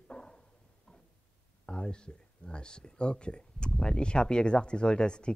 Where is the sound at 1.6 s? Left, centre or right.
Left.